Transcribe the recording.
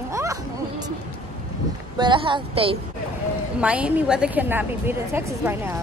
But I have faith. Miami weather cannot be beat in Texas right now.